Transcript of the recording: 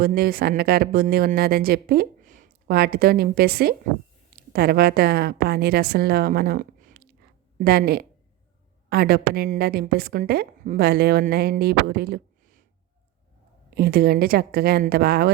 బూందీ సన్నకారు బూందీ ఉన్నదని చెప్పి వాటితో నింపేసి తర్వాత పానీ రసంలో మనం దాన్ని ఆ డొప్ప నిండా నింపేసుకుంటే భలే ఉన్నాయండి ఈ పూరీలు. ఇదిగోండి చక్కగా ఎంత బాగా.